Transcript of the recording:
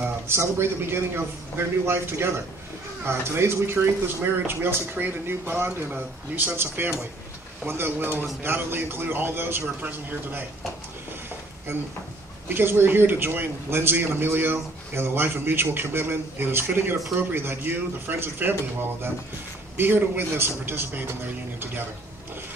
Celebrate the beginning of their new life together. Today, as we create this marriage, we also create a new bond and a new sense of family, one that will undoubtedly include all those who are present here today. And because we're here to join Lindsay and Emilio in the life of mutual commitment, it is fitting and appropriate that you, the friends and family of all of them, be here to witness and participate in their union together.